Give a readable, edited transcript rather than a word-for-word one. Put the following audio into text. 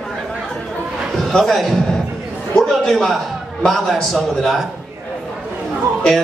Okay, we're going to do my last song of the night. And